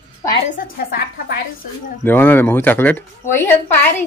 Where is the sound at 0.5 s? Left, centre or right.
Left.